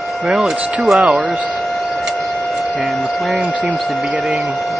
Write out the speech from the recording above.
Well, it's 2 hours, and the flame seems to be getting